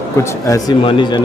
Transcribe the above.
कुछ ऐसी मानी जाने।